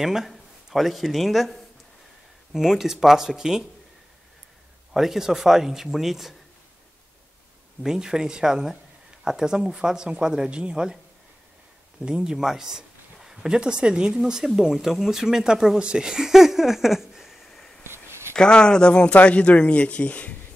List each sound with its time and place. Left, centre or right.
0.0 s speech: centre
4.9 s speech: centre
7.8 s speech: centre
12.0 s speech: centre
17.5 s vehicle: centre
18.3 s speech: centre